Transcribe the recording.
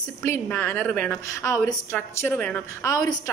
Discipline manor വേണം, ആ ഒരു സ്ട്രക്ചർ വേണം. ആ ഒരു